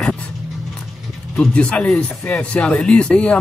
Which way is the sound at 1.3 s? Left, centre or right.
Centre.